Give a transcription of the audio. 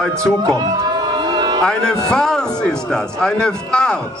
Zukommt. Eine Farce ist das, eine Farce.